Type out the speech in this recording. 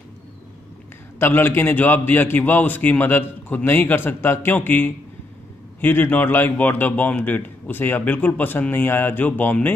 तब लड़के ने जवाब दिया कि वह उसकी मदद खुद नहीं कर सकता क्योंकि he did not like what the bomb did. उसे यह बिल्कुल पसंद नहीं आया जो बॉम्ब ने।